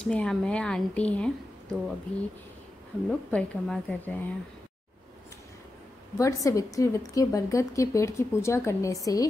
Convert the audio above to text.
में हमें आंटी हैं, तो अभी हम लोग परिक्रमा कर रहे हैं। वट सावित्री व्रत के बरगद के पेड़ की पूजा करने से।